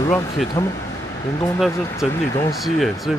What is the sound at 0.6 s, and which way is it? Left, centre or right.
Speech, left.